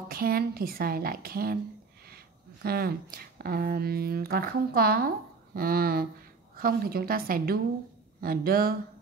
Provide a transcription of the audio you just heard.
Can thì xài lại can. Ha. Còn không có không thì chúng ta xài do, does.